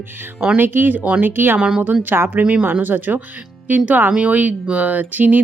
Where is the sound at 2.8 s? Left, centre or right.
Right.